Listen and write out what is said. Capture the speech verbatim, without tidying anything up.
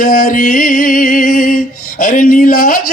रे अरे नीला।